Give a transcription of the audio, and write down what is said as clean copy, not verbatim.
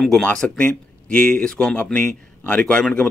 हम घुमा सकते हैं। ये इसको हम अपनी रिक्वायरमेंट के।